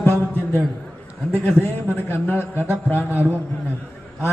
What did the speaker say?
భావం చెందాడు. అందుకనే మనకి అన్న కథ ప్రాణాలు అంటున్నాం. ఆ.